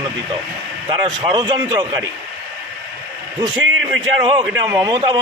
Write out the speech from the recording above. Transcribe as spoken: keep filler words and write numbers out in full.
তারা ষড়যন্ত্রকারী। দোষীর বিচার হোক, এটা মমতা।